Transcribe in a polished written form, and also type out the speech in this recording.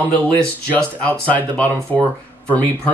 On the list, just outside the bottom four, for me